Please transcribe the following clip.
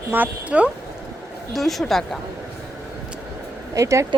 মাত্র 200 টাকা। এটা একটা।